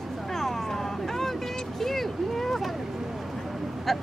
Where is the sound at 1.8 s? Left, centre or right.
Centre.